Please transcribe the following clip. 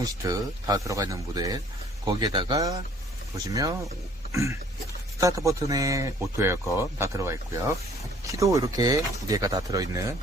시트 다 들어가 있는 모델, 거기에다가 보시면 스타트 버튼에 오토 에어컨 다 들어가 있고요. 키도 이렇게 두 개가 다 들어있는.